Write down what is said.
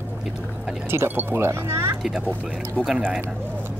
Itu adik-adik. Tidak populer. Tidak populer. Bukan nggak enak.